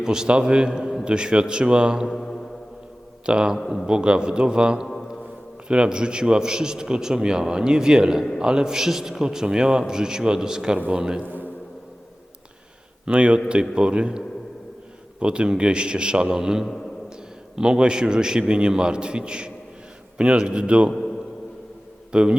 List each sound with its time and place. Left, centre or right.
0.0 s a man's voice: centre
2.0 s speech: centre
3.2 s a man's voice: centre
4.9 s a sound: centre
5.6 s a man's voice: centre
13.1 s a man's voice: right
15.2 s a man's voice: centre
22.1 s a man's voice: centre